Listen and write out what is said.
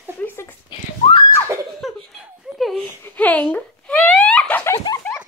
360. Okay, hang.